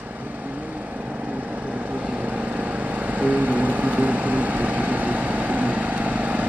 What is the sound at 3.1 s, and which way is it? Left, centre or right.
Vehicle, right.